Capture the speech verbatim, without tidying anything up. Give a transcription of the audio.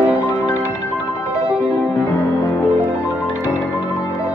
(no speech)